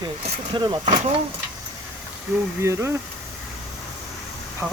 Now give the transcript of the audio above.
이렇게 끝에를 맞춰서 요 위에를.